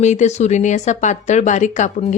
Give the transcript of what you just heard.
मी इथे सुरीने असा पातळ बारीक कापून.